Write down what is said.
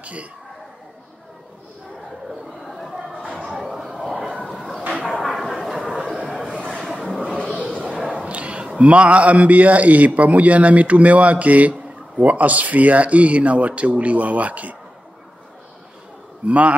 Maa anbiyaihi, pamoja na mitume wake, wa asfiyaihi, na wateuliwa wake. Maa.